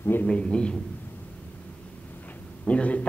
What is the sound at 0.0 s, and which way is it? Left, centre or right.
Speech, left.